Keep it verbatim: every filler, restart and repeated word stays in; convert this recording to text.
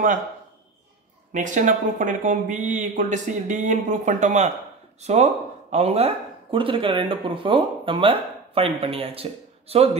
Next என்ன proof பண்ணியிருக்கோம்? BE equal to C டிஇன்னு proof பண்ணிட்டோமா? So அவங்க கொடுத்துருக்கிற ரெண்டு ப்ரூஃபும் நம்ம ஃபைண்ட் பண்ணியாச்சு. ஸோ.